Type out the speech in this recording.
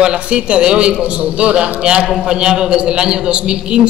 A la cita de hoy con su autora, me ha acompañado desde el año 2015.